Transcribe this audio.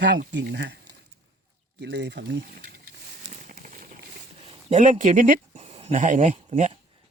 ข้างกิ่งนะฮะ กินเลยฝั่งนี้ เนี่ยเริ่มเขียวนิดๆนะฮะเห็นไหมตรงเนี้ย